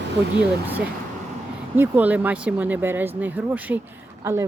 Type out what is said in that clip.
Поділимося. Ніколи Массімо не бере з них грошей, але.